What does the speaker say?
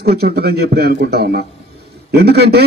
తీసుకొచ్చి ఉంటుందని చెప్పి నేను అనుకుంటా ఉన్నా. ఎందుకంటే